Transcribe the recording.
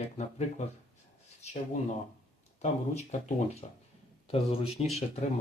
Як, наприклад, з чавуна, там ручка тонша та зручніше тримати.